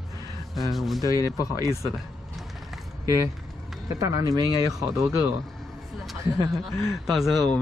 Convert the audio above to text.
我们都有点不好意思了。对，在大囊里面应该有好多个哦。是，好多。到时候我们。